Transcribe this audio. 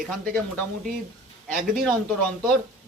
এখান থেকে মোটামুটি একদিন অন্তর অন্তর।